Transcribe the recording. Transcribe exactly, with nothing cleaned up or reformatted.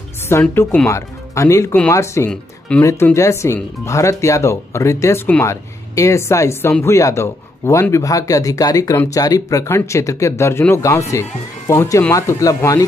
Santu Kumar, Anil Kumar Singh, Mrityunjay Singh, Bharat Yadav, Ritesh Kumar, A S I Shambhu Yadav, one विभाग के अधिकारी कर्मचारी प्रखंड क्षेत्र के दर्जनों गांव से पहुंचे मां तुतला भवानी।